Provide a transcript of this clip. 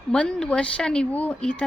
ಒಂದು ವರ್ಷ ನೀವು ಈ ಥರ.